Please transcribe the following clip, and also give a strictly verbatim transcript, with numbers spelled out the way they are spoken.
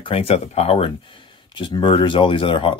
Cranks out the power and just murders all these other hot